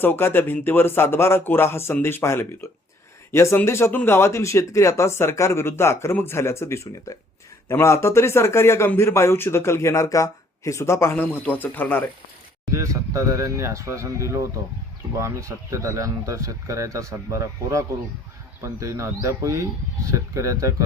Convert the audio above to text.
चौकात या भिंतीवर सातबारा कोरा हा संदेश पाहायला मिळतोय. या संदेशातून गावातील शेतकरी आता सरकारविरुद्ध आक्रमक झाल्याचं दिसून येत आहे. त्यामुळे आता तरी सरकार या गंभीर बायोची दखल घेणार का, हे सुद्धा पाहणं महत्वाचं ठरणार आहे. जे सत्ताधाऱ्यांनी आश्वासन दिलं होतं की बा आम्ही सत्तेत आल्यानंतर शेतकऱ्याचा सातबारा कोरा करू, पण त्यांनी अद्यापही शेतकऱ्याच्या.